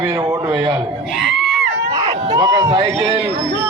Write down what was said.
మీరు ఓటు వేయాలి. ఒక సైకిల్.